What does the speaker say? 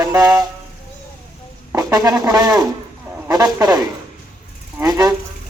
त्यांना प्रत्येकाने पुढे येऊन मदत करावी. हे जे.